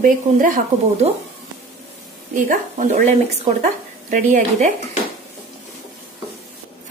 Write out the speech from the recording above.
ಬೇಕು ಅಂದ್ರೆ ಹಾಕೋಬಹುದು. ಈಗ ಒಂದು ಒಳ್ಳೆ ಮಿಕ್ಸ್ ಕೊಡ್ತಾ ರೆಡಿಯಾಗಿದೆ.